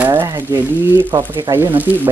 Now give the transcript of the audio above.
Jadi kalau pakai kayu nanti.